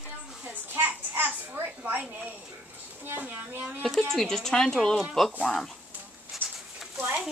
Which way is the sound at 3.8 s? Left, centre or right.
Centre.